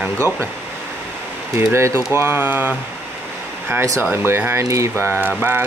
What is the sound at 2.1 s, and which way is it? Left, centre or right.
Speech, right.